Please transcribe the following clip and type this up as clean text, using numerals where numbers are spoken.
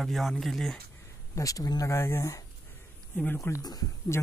अभियान के लिए डस्टबिन लगाए गए हैं। ये बिल्कुल।